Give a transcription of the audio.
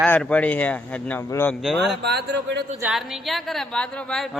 યાર પડી છે આજનો બ્લોગ જોયો. મારે બાદરો પડ્યો, તું જારની ક્યાં કરે? બાદરો બહાર.